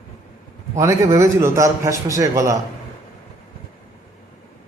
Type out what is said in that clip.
অনেকে ভেবেছিল তার ফ্যাঁসফেঁসে গলা।